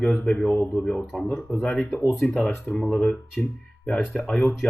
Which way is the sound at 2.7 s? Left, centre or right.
Centre.